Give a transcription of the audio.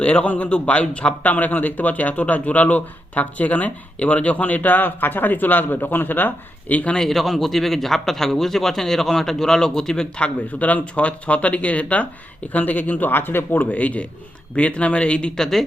তো এরকম কিন্তু বায়ুর ঝাপটা আমরা এখানে দেখতে পাচ্ছি এতটা জোরালো থাকছে এখানে। এবারে যখন এটা কাছাকাছি চলে আসবে তখন সেটা এইখানে এরকম গতিবেগের ঝাপটা থাকবে, বুঝতে পারছেন, এরকম একটা জোরালো গতিবেগ থাকবে। সুতরাং 6 তারিখে এটা এখান থেকে কিন্তু আছড়ে পড়বে এই যে ভিয়েতনামের এই দিকটাতে।